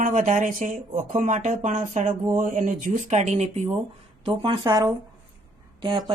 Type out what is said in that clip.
પણ વધારે છે. આંખો માટે પણ સરગવો એનો જ્યુસ કાઢીને પીવો તો પણ સારો. ત્યાં.